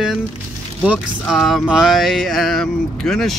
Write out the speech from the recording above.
Books. I am gonna